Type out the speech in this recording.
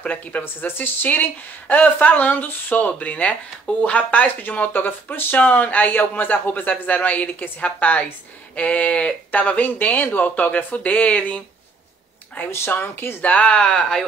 Por aqui para vocês assistirem, falando sobre, né? O rapaz pediu um autógrafo pro Shawn, aí algumas arrobas avisaram a ele que esse rapaz tava vendendo o autógrafo dele. Aí o Shawn não quis dar, aí o